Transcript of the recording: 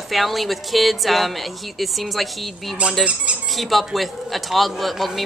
Family with kids, it seems like he'd be one to keep up with a toddler. Well, maybe.